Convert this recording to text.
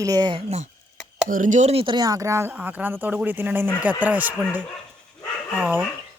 ഇല്ലേ? എന്നാ വെറും ചോറ് നീ ഇത്രയും ആക്രാന്തത്തോടു കൂടി തിന്നണമെങ്കിൽ നിനക്ക് എത്ര വിശപ്പുണ്ട്? ആവും.